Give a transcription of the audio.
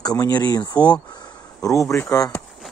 Каменярі інфо, рубрика.